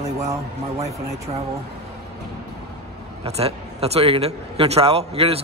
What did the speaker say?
Really well. My wife and I travel. That's it? That's what you're going to do? You're going to travel? You're going to just